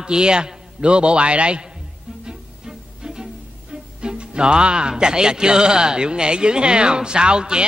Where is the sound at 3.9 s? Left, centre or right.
Right.